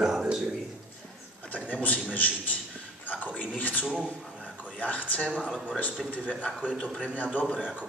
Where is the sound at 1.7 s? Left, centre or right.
Left.